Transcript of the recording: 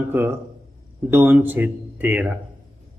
2/13.